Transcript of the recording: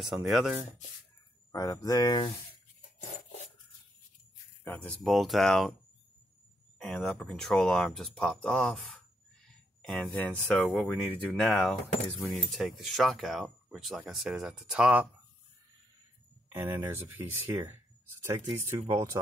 On the other, right up there. Got this bolt out, and the upper control arm just popped off. And then so what we need to do now is we need to take the shock out, which, like I said, is at the top. And then there's a piece here. So take these two bolts